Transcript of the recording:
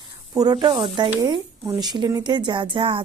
পুরোটা অধ্যায়ে অনুশীলনীতে যা যা।